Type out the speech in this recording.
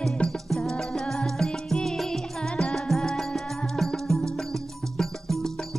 Salah sikit hala bala.